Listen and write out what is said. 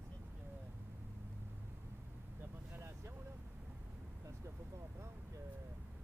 De bonne relation, là. Parce qu'il faut comprendre que.